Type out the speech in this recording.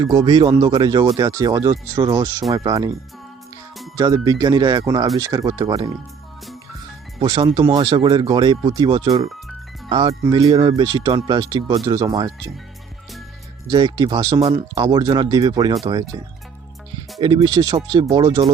গভীর অন্ধকারের জগতে আছে অজস্র রহস্যময় প্রাণী, যাদের বিজ্ঞানীরা এখনও আবিষ্কার করতে পারেনি। প্রশান্ত মহাসাগরের গড়ে প্রতি বছর 8 মিলিয়নের বেশি টন প্লাস্টিক বর্জ্য জমা হচ্ছে, যা একটি ভাসমান আবর্জনার দ্বীপে পরিণত হয়েছে। এটি বিশ্বের সবচেয়ে বড় জল।